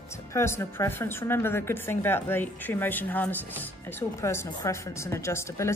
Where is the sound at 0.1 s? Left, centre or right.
Centre.